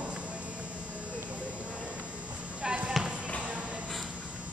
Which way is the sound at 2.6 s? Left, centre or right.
Centre.